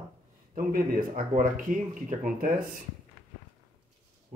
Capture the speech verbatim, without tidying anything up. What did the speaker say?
Então, beleza. Agora aqui, o que que acontece?